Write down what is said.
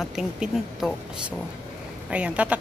Ating pinto. So, ayan, tatak.